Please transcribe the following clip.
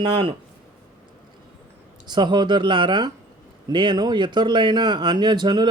సహోదరులారా, నేను ఇతరులైన అన్యజనుల.